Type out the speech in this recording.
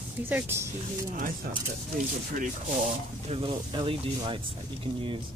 These are cute. I thought that these were pretty cool. They're little LED lights that you can use.